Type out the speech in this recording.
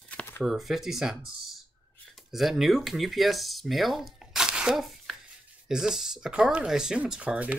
for 50 cents. Is that new? Can UPS mail stuff? Is this a card? I assume it's a card.